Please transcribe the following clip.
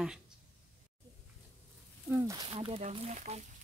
เดี๋ยว เดี๋ยวแม่ก่อน